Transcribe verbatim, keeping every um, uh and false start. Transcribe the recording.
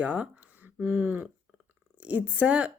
М, І це.